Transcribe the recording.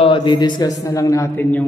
So, di-discuss na lang natin yung